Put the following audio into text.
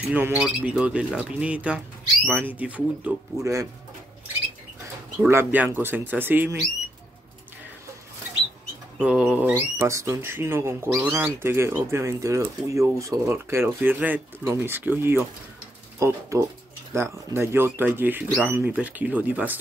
Vino morbido della Pineta, Vanity Food oppure quello là bianco senza semi, pastoncino con colorante che ovviamente io uso il Kerophyl Red, lo mischio io, dagli 8 ai 10 grammi per chilo di.